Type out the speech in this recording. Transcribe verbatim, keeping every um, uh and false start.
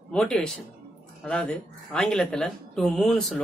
Motivation, அதாவது ஆங்கிலத்தில் to மூவ்னு சொல்லுவாங்க.